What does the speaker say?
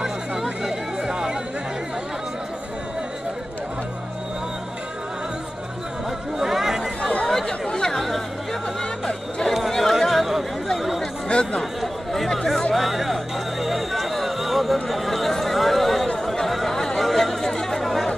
Ne znam.